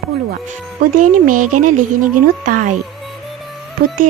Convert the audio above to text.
පුළුවන්. උදේනි මේ ගැන ලිහිණිගෙනුත් ආයි. පුතේ.